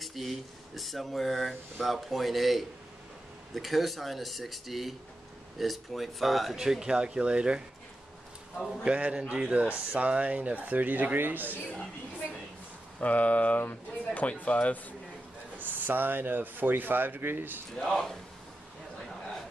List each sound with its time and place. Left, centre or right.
0.0 s speech: centre
6.6 s speech: centre
8.8 s speech: right
13.0 s speech: left
15.6 s speech: right
17.7 s speech: centre